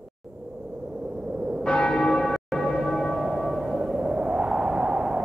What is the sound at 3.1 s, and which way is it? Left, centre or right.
Church bell, centre.